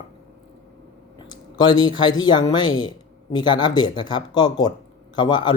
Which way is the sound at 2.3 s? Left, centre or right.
Centre.